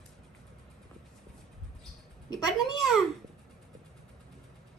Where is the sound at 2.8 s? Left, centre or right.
Centre.